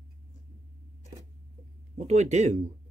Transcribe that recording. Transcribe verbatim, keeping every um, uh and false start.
What do I do?